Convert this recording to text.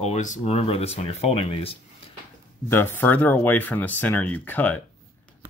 Always remember this when you're folding these. The further away from the center you cut,